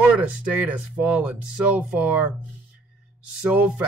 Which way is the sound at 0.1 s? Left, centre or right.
Right.